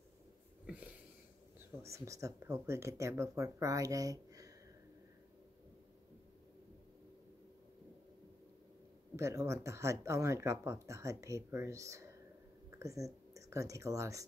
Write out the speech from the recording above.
So some stuff hopefully get there before Friday. But I want the HUD, I want to drop off the HUD papers because it's going to take a lot of